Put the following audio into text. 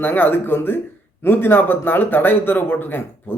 அதுக்கு வந்து 144 தடை உத்தரவு போட்டிருக்காங்க.